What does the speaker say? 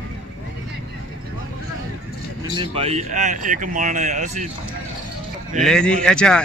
नहीं भाई, एक मन है असी। ले जी, अच्छा।